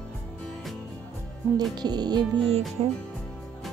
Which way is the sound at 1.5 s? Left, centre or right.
Right.